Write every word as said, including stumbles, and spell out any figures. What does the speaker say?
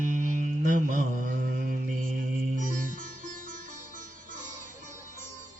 Namami.